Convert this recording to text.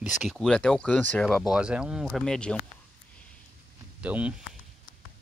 Diz que cura até o câncer a babosa, é um remedião. Então,